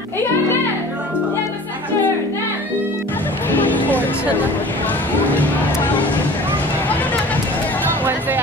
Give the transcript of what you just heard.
Wednesday.